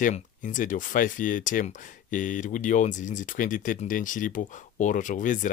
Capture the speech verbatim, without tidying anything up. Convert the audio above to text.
Term instead of five year term iri kudiwa, unzi inzi twenty thirty ndenchiripo, or zvokuvedzera.